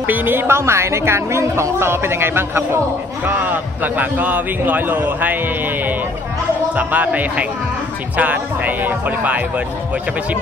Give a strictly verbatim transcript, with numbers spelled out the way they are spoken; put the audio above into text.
ปีนี้เป้าหมายในการวิ่งของซอเป็นยังไงบ้างครับผม ก็หลักๆก็วิ่งร้อยโลให้ สามารถไปแข่งทีมชาติใน Qualify World World Championship.